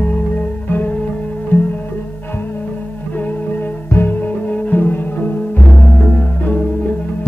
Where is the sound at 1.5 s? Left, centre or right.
Left.